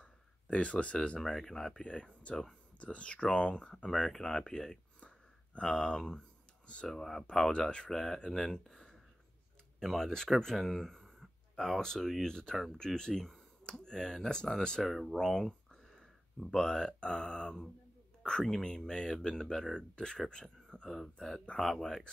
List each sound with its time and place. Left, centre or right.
0.0 s a sound: left
1.2 s speech: centre
1.8 s speech: left
5.0 s a sound: left
6.9 s speech: centre
7.5 s speech: centre
7.9 s speech: centre
14.8 s speech: centre
20.9 s speech: centre